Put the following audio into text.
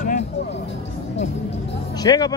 Né? Chega.